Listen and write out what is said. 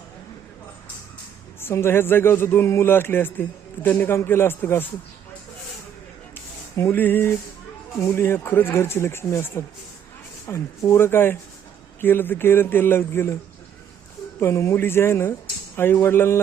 समजा ह्याच जागेवर जर दोन मुलं असले असते तर त्यांनी काम केलं असतं का असं? मुली ह्या खरंच घरची लक्ष्मी असतात आणि पोरं काय केलं तर केलं, तेल लावत गेलं. पण मुली जे आहे ना, आई वडिलांना.